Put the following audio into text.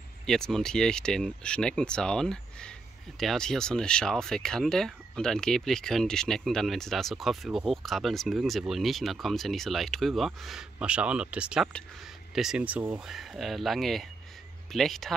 Jetzt montiere ich den Schneckenzaun. Der hat hier so eine scharfe Kante und angeblich können die Schnecken dann, wenn sie da so kopfüber hochkrabbeln, das mögen sie wohl nicht und dann kommen sie nicht so leicht drüber. Mal schauen, ob das klappt. Das sind so lange Blechteile.